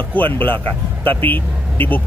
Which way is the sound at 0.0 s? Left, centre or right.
Left.